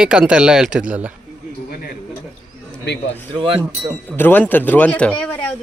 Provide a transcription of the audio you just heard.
Cake ಅಂತ ಎಲ್ಲ ಹೇಳ್ತಿದ್ಲಲ್ಲ. ಧ್ರುವಂತ್ ಧ್ರುವಂತ್.